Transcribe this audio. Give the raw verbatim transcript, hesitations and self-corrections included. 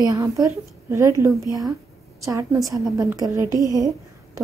यहाँ पर रेड लोबिया चाट मसाला बनकर रेडी है। तो।